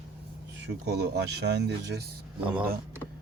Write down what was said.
Şu kolu aşağı indireceğiz. Bunu da.